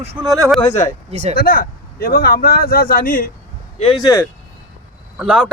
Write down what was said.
শুল হলে হয়ে যায়, জি স্যার। তাই না? এবং আমরা যা জানি এই যে লাউটা।